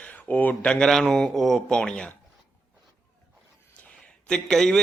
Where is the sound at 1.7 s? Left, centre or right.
Centre.